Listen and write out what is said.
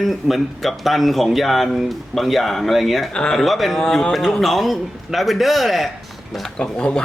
เหมือนกัปตันของยานบางอย่างอะไรเงี้ยหมายถึงว่าเป็นอยู่เป็นลูกน้องดาร์ธเวเดอร์แหละ มากล่องว่